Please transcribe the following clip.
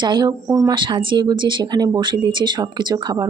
যাই হোক, ওর মা সাজিয়ে গুজিয়ে সেখানে বসে দিয়েছে সব কিছু খাবার।